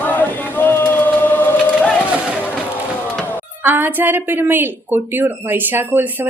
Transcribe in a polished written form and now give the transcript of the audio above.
ആചാരപ്പെരുമയിൽ Kottiyoor വൈശാഖോത്സവ.